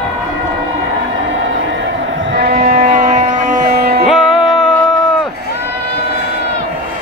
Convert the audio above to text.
와!